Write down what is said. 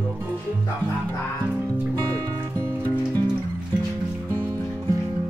Cũng tạm tạm tạm.